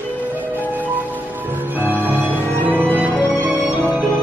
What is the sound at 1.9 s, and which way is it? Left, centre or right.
Music, right.